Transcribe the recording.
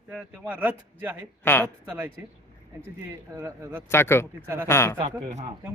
तेव्हा रथ जे आहेत ते रथ चालायचे त्यांचे जे रथ चाकं. मोठे चाकं.